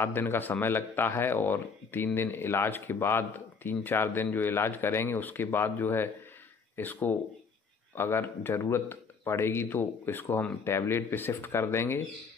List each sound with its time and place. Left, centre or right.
0.0 s speech: left